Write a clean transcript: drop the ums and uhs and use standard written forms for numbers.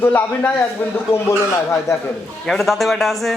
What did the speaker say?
লাভই নাই, এক বিন্দু কম বলে নাই ভাই, দেখেন। গাভিটার দাঁতে কয়টা আছে?